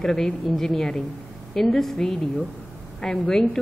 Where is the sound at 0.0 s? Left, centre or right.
Centre.